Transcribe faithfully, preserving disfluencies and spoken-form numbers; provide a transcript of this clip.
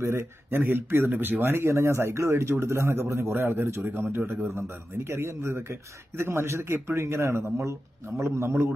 പേരെ ഞാൻ ഹെൽപ്പ് ചെയ്തിട്ടുണ്ട്. ഇപ്പോൾ ശിവാനിക്ക് തന്നെ ഞാൻ സൈക്കിൾ മേടിച്ചു കൊടുത്തില്ല എന്നൊക്കെ പറഞ്ഞ് കുറേ ആൾക്കാർ ചെറിയ കമന്റുമായിട്ടൊക്കെ വരുന്നുണ്ടായിരുന്നു. എനിക്കറിയാം ഇതൊക്കെ ഇതൊക്കെ മനുഷ്യരൊക്കെ എപ്പോഴും ഇങ്ങനെയാണ്. നമ്മൾ നമ്മൾ നമ്മൾ.